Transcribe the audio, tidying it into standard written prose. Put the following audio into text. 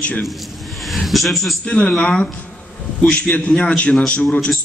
Że przez tyle lat uświetniacie nasze uroczystości.